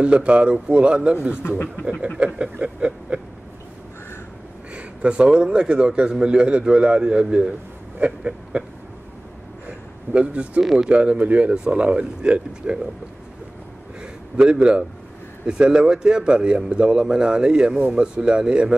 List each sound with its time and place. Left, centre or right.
0.0 s a man's voice: right
1.4 s speech: left
2.1 s a man's voice: right
2.6 s a sound: right
4.7 s a man's voice: right
9.7 s a sound: right
10.6 s speech: centre
10.9 s a man's voice: right
11.5 s a man's voice: centre
14.3 s a man's voice: right